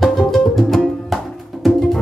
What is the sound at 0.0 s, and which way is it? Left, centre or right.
Music, centre.